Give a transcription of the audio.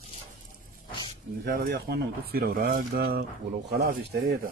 النشارة دي يا اخوانا متوفرة وراقدة، ولو خلاص اشتريتها.